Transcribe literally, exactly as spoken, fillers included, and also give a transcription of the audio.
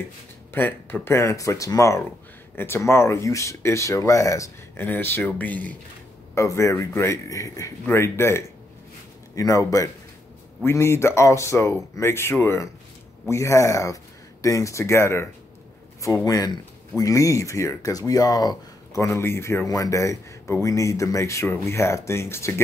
Preparing for tomorrow. And tomorrow you sh- it shall last, and it shall be a very great, great day. You know, but we need to also make sure we have things together for when we leave here, 'cause we all gonna leave here one day, but we need to make sure we have things together.